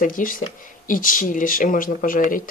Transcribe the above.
Садишься и чилишь, и можно пожарить.